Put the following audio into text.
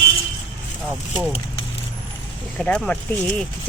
అబ్బో, ఇక్కడ మట్టి.